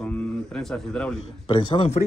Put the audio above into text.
Con prensas hidráulicas. Prensado en frío.